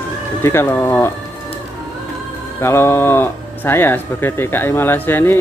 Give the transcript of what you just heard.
Jadi kalau saya sebagai TKI Malaysia ini.